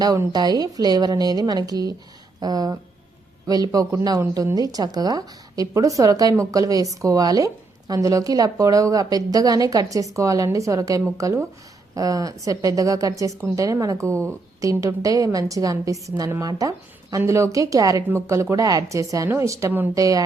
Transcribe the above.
ఉంటాయి. ఫ్లేవర్ అనేది మనకి వెళ్ళిపోకుండా ఉంటుంది చక్కగా. ఇప్పుడు సొరకాయ ముక్కలు వేసుకోవాలి. అందులోకి ఇలా పొడవుగా పెద్దగానే కట్ చేసుకోవాలండి సొరకాయ ముక్కలు. పెద్దగా కట్ చేసుకుంటేనే మనకు తింటుంటే మంచిగా అనిపిస్తుంది అనమాట. అందులోకి క్యారెట్ ముక్కలు కూడా యాడ్ చేశాను. ఇష్టం ఉంటే.